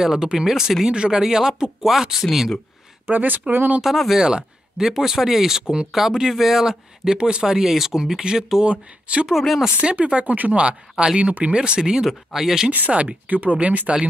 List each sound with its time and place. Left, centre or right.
0.0 s speech: centre
1.2 s speech: centre
3.1 s speech: right
3.8 s speech: centre
4.2 s speech: centre
8.6 s speech: right
9.3 s speech: centre
9.8 s speech: right
10.2 s speech: right
10.5 s speech: right; by 13.0 s centre
13.3 s speech: right